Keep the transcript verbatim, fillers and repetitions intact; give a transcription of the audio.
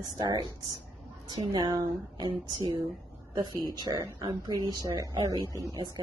Start to now and to the future. I'm pretty sure everything is going.